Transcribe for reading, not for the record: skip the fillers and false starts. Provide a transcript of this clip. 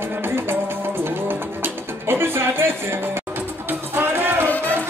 Omiṣadé tẹ̀rẹ̀.